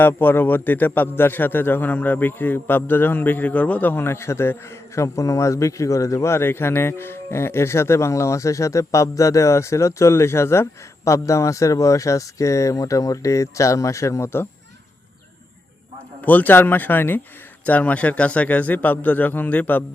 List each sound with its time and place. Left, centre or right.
0.0 s a man's voice: left
16.2 s a man's voice: left